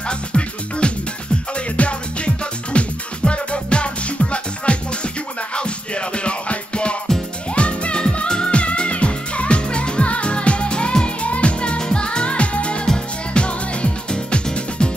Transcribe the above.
As the speakers boom, I lay it down in King Tut's tomb. Right about now, I'm shooting like a sniper, so you in the house get a little hyper. Everybody, everybody, hey, everybody, what you gonna do?